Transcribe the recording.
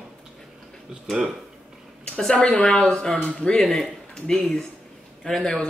It's good. For some reason, when I was reading it, these, I didn't think it was.